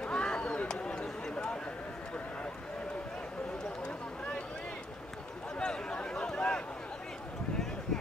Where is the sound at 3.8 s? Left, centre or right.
Centre.